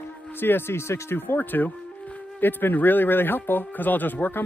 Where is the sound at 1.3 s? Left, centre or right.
Left.